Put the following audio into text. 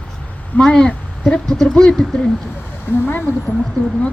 Потребує підтримки, і ми маємо допомогти один одному.